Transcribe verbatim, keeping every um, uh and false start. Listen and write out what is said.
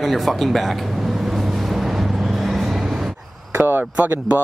On your fucking back. Car, fucking bus.